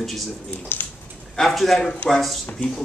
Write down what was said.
Images of me. After that request, the people